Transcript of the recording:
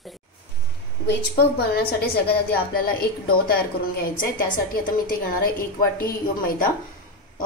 Veg puff बनवण्यासाठी सगळ्यात आधी आपल्याला एक डो तयार करून घ्यायचा आहे. त्यासाठी आता मी इथे घेणार आहे 1 वाटी मैदा.